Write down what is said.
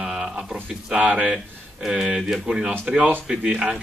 Approfittare di alcuni nostri ospiti, anche.